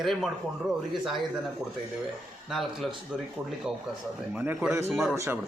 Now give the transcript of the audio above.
ಕೆರೆ ಮಾಡಿಕೊಂಡ್ರು ಅವರಿಗೆ ಸಹಾಯಧನ ಕೊಡ್ತಾ ಇದ್ದೇವೆ. 4 ಲಕ್ಷದವರೆಗೆ ಕೊಡ್ಲಿಕ್ಕೆ ಅವಕಾಶ ಇದೆ. ಮನೆ ಕೊಡೋಕೆ ಸುಮಾರು ವರ್ಷ ಆಗ್ಬಿಡ್ತು.